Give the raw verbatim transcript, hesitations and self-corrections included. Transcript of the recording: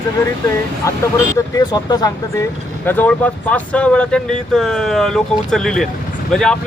घर इथं आहे. आत्तापर्यंत ते स्वतः सांगतात ते का जवळपास पाच सहा वेळा त्यांनी इथं लोक उचललेली आहेत. म्हणजे आपल्या.